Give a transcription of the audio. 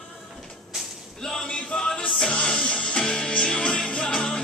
Longing for the sun to wake up.